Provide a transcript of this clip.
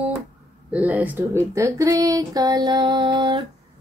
Let's do with the gray color.